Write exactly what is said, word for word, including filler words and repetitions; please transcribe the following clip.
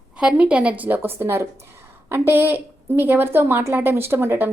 Hermit ఎనర్జీలోకి వస్తున్నారు. అంటే మీకు ఎవరితో మాట్లాడడం ఇష్టం ఉండటం.